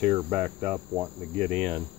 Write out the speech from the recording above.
Here backed up wanting to get in.